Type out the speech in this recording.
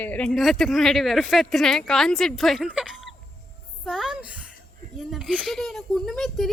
2 வாரத்துக்கு முன்னாடி வெறுப்பேற்றினேன், கான்சர்ட் போயிருந்தேன். ஃபேன் என்னை விட்டுட்டு எனக்கு ஒன்றுமே தெரியல.